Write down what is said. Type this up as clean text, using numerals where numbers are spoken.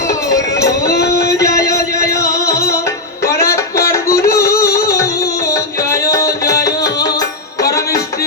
জয় জয় পরাৎপর গুরু, জয় জয় পরমেষ্টি।